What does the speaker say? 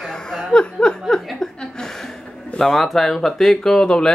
La van a traer un ratico, doble.